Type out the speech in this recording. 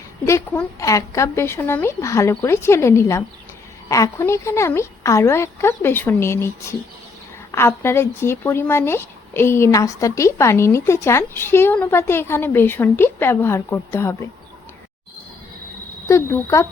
দেখুন, 1 কাপ বেসন আমি ভালো করে চেলে নিলাম। এখন এখানে আমি আরও 1 কাপ বেসন নিয়ে নিচ্ছি। আপনারা যে পরিমাণে এই নাস্তাটি বানিয়ে নিতে চান সেই অনুপাতে এখানে বেসনটি ব্যবহার করতে হবে। তো 2 কাপ।